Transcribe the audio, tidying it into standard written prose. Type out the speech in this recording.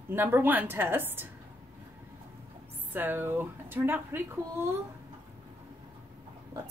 Number one test. So it turned out pretty cool. Let's